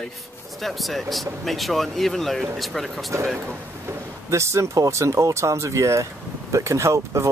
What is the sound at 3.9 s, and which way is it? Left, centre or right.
Speech, right.